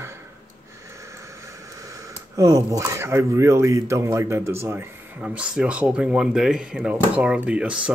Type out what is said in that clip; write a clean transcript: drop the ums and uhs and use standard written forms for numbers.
Oh boy, I really don't like that design. I'm still hoping one day, you know, part of the